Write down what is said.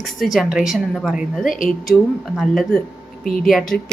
Sixth generation എന്ന് പറയുന്നത് ഏറ്റവും നല്ലത് പീഡിയാട്രിക്.